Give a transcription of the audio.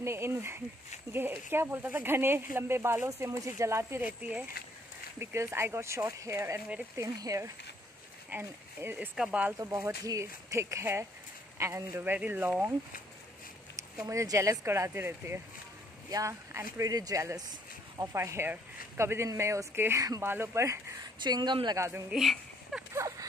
इन क्या बोलता था, घने लंबे बालों से मुझे जलाती रहती है because I got short hair and very thin hair, and इसका बाल तो बहुत ही थिक है and very long, तो मुझे जेलस कराती रहती है। Yeah, I am pretty jealous of her hair. कभी दिन मैं उसके बालों पर च्युइंगम लगा दूंगी।